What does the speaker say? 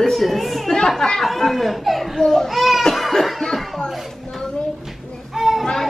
Delicious.